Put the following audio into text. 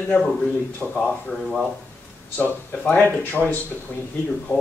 It never really took off very well. So if I had the choice between heat or coal,